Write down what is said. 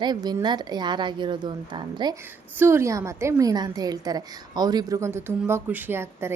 Winner ಯಾರಾಗಿರೋದು ಅಂತ ಅಂದರೆ ಸೂರ್ಯ ಮತ್ತು ಮೀನಾ ಅಂತ ಹೇಳ್ತಾರೆ. ಅವರಿಬ್ರಿಗಂತೂ ತುಂಬ ಖುಷಿ ಆಗ್ತಾರೆ.